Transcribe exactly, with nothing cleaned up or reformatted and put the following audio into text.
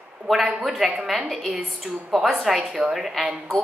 What I would recommend is to pause right here and go